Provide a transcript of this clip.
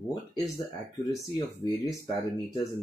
What is the accuracy of various parameters in